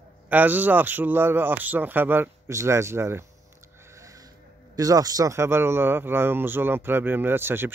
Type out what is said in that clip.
Əziz Ağsular və Ağsudan xəbər izləyiciləri. Biz Ağsudan xəbər olaraq rayonumuzda olan problemlərə çəkib.